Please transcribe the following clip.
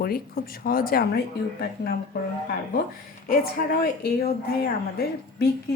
করি, খুব সহজে আমরা ইউপ্যাক নামকরণ পারবো। এছাড়াও এই অধ্যায়ে আমাদের বিক্রিয়া।